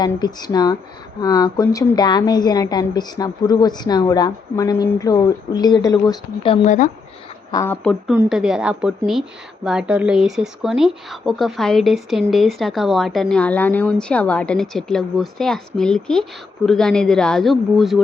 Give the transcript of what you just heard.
అనిపించినా, కొంచెం డ్యామేజ్ అయినట్టు అనిపించినా, పురుగు వచ్చినా కూడా మనం ఇంట్లో ఉల్లిగడ్డలు కోసుకుంటాం కదా, ఆ పొట్టు ఉంటుంది కదా, ఆ పొట్టుని వాటర్లో వేసేసుకొని ఒక 5 డేస్ 10 డేస్ దాకా వాటర్ని అలానే ఉంచి ఆ వాటర్ని చెట్లకు పోస్తే ఆ స్మెల్కి పురుగు అనేది రాదు, బూజు.